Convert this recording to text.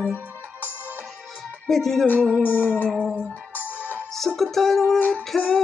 Mais tu dors, ce que t'as dans le cœur.